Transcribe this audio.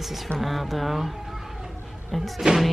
This is from Aldo. It's 20.